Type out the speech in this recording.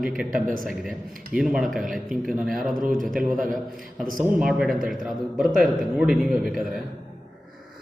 ಕೆಟ್ಟ ಅಭ್ಯಾಸ ಆಗಿದೆ, ಏನು ಮಾಡೋಕ್ಕಾಗಲ್ಲ. I think ನಾನು ಯಾರಾದರೂ ಜೊತೇಲಿ ಹೋದಾಗ ಅದು ಸೌಂಡ್ ಮಾಡಬೇಡ ಅಂತ ಹೇಳ್ತಾರೆ, ಅದು ಬರ್ತಾ ಇರುತ್ತೆ ನೋಡಿ ನೀವೇ ಬೇಕಾದರೆ.